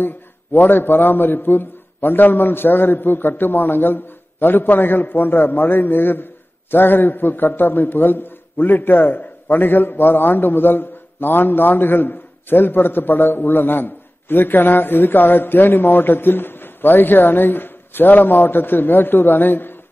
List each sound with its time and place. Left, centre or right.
0.0 s a man's voice: left